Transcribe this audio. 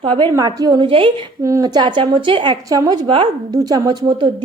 টবের মাটি অনুযায়ী চা চামচের 1 চামচ বা 2 চামচ মতো।